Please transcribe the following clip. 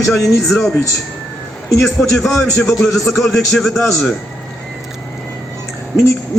Ani nic zrobić. I nie spodziewałem się w ogóle, że cokolwiek się wydarzy. Mi